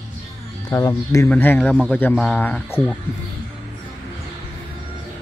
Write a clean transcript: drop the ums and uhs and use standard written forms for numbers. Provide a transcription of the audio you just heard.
ถ้าดินมันแห้งแล้วมันก็จะมาขูด